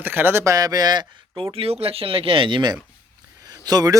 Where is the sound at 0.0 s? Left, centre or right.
Right.